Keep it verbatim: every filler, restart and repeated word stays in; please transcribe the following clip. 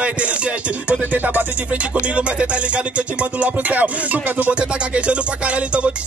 É inteligente, você tenta bater de frente comigo, mas cê tá ligado que eu te mando lá pro céu. No caso você tá gaguejando pra caralho, então vou te